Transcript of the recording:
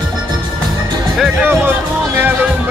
Que como tú me alumbras.